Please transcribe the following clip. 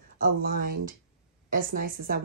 aligned as nice as I